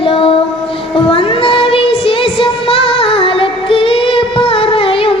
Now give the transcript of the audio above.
വന്ന വിശേഷം മാലക്ക് പറയും.